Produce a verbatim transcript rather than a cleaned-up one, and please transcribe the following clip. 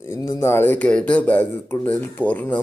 ഇന്ന് നാളെയൊക്കെ ആയിട്ട് ബാങ്ക് അക്കൗണ്ടിൽ പൂർണ്ണ.